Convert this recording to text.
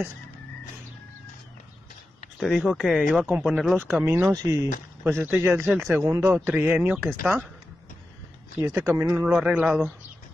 Usted dijo que iba a componer los caminos y pues este ya es el segundo trienio que está y este camino no lo ha arreglado.